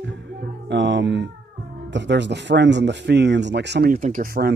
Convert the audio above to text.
There's the friends and the fiends, and like some of you think you're friends.